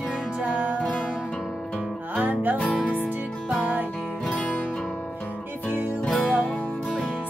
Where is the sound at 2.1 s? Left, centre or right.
Right.